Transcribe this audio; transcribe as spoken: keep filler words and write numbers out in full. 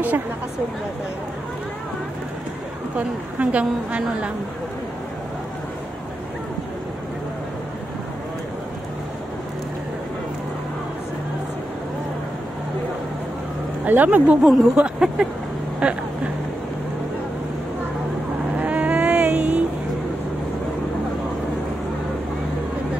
Siya. Naka-zoom ba tayo? Hanggang ano lang. Alam, magbubungguan. Hi.